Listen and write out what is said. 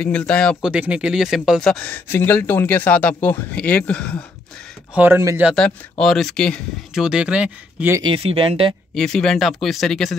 मिलता है आपको देखने के लिए। सिंपल सा सिंगल टोन के साथ आपको एक हॉर्न मिल जाता है। और इसके जो देख रहे हैं ये एसी वेंट है, एसी वेंट आपको इस तरीके से।